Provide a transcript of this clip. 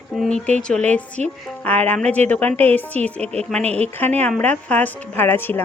নিতেই চলে এসেছি। আর আমরা যে দোকানটা এসেছি, মানে এখানে আমরা ফার্স্ট ভাড়া ছিলাম।